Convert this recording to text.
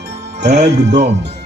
একদম।